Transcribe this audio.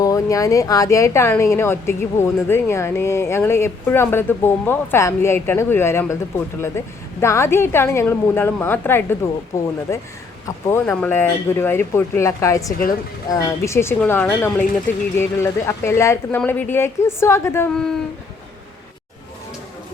ഞാൻ ആദ്യമായിട്ടാണ് ഇങ്ങനെ ഒറ്റയ്ക്ക് പോകുന്നത്. ഞങ്ങൾ എപ്പോഴും അമ്പലത്തിൽ പോകുമ്പോൾ ഫാമിലി ആയിട്ടാണ് ഗുരുവായൂർ അമ്പലത്തിൽ പോയിട്ടുള്ളത്. ഇതാദ്യമായിട്ടാണ് ഞങ്ങൾ മൂന്നാളും മാത്രമായിട്ട് പോകുന്നത്. അപ്പോൾ നമ്മളെ ഗുരുവായൂർ പോയിട്ടുള്ള കാഴ്ചകളും വിശേഷങ്ങളുമാണ് നമ്മൾ ഇന്നത്തെ വീഡിയോയിലുള്ളത്. അപ്പോൾ എല്ലാവർക്കും നമ്മളെ വീഡിയോയിലേക്ക് സ്വാഗതം.